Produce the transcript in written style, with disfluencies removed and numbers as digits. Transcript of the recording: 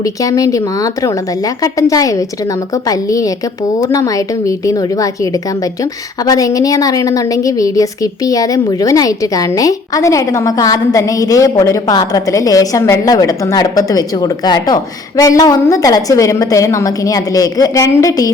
കുടിക്കാൻ വേണ്ടി മാത്രമുള്ളതല്ല, കട്ടൻ ചായ വെച്ചിട്ട് നമുക്ക് പല്ലീനെയൊക്കെ പൂർണ്ണമായിട്ടും വീട്ടിൽ നിന്ന് ഒഴിവാക്കി എടുക്കാൻ പറ്റും. അപ്പോൾ അതെങ്ങനെയാണെന്ന് അറിയണമെന്നുണ്ടെങ്കിൽ വീഡിയോ സ്കിപ്പ് ചെയ്യാതെ മുഴുവനായിട്ട് കാണണേ. അതിനായിട്ട് നമുക്ക് ആദ്യം തന്നെ ഇതേപോലൊരു പാത്രത്തിൽ ലേശം വെള്ളം എടുത്തൊന്ന് അടുപ്പത്ത് വെച്ച് കൊടുക്കുക കേട്ടോ. വെള്ളം ഒന്ന് തിളച്ച് വരുമ്പോഴത്തേനും നമുക്കിനി അതിലേക്ക് 2 ടീ